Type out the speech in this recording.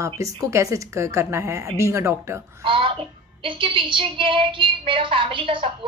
आप इसको कैसे करना है being a doctor? इसके पीछे ये है कि मेरा फैमिली का सपोर्ट।